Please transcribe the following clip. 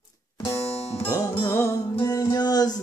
Bana ne yaz.